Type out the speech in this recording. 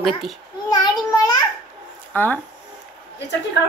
गती. आ.